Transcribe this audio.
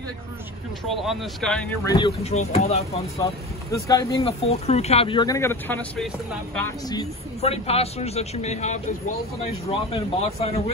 You get cruise control on this guy and your radio controls, all that fun stuff. This guy being the full crew cab, you're gonna get a ton of space in that back seat for any passengers that you may have, as well as a nice drop-in box liner with.